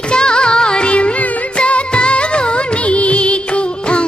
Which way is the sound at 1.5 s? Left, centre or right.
Left.